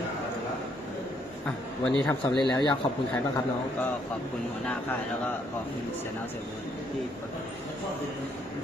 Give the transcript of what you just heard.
อ่ะวันนี้ทำสำเร็จแล้วอยากขอบคุณใครบ้างครับน้อง ก็ขอบคุณหัวหน้าค่ายแล้วก็ขอบคุณเสียนาเสียบุญที่